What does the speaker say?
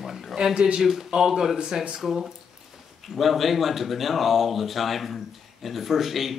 One girl. And did you all go to the same school? Well, they went to Benella all the time, and the first 8